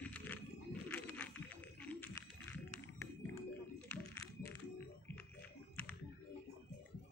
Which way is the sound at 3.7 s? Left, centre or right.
Centre.